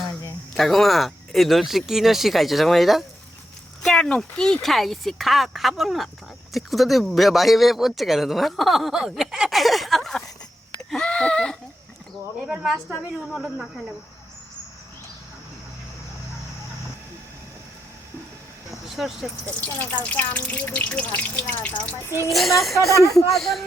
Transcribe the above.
ঠাকুমা, এই নস্যি কি নস্যি খাইছো ঠাকুমা এটা? কেন কি খাইছি, খাবো না। কোথাতে বাইরে বাইরে পড়ছে কেন তোমার? এবার মাছটা আমি নুন হলুদ মাখায় নেবো। সর্ষের তেল। কেন কালকে আম দিয়ে দুধ দিয়ে ভাত খেলাম, তাও চিংড়ি মাছ কটা।